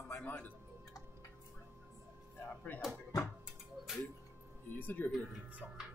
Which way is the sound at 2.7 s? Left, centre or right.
Left.